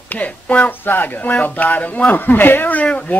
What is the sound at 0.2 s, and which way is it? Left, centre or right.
Speech, left.